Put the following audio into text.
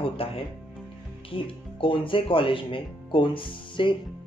होता है कि कौन से कॉलेज में कौन से।